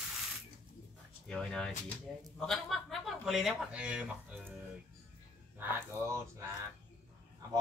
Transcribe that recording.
យកណាទីមកមកមកមកលេងមកអឺមកអើយស្លាតកូនស្លាត។